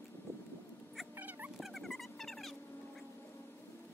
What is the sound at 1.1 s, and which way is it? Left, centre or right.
Dog, right.